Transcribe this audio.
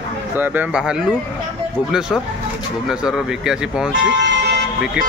ତ ଏବେ ଆମେ ବାହାରିଲୁ ଭୁବନେଶ୍ୱର। ଭୁବନେଶ୍ୱରର ଭିକି ଆସି ପହଞ୍ଚି। ଭିକି।